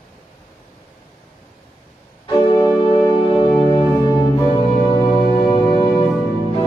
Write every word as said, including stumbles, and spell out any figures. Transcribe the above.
(no speech)